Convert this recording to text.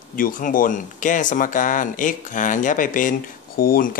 อยู่ข้างบนแก้สมการ x หารย้ายไปเป็นคูณ